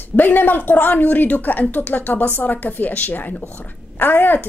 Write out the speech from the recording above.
بينما القرآن يريدك أن تطلق بصرك في أشياء أخرى. آيات.